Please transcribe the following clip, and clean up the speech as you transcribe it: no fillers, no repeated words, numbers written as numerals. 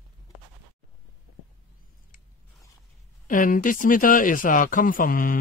And this meter is come from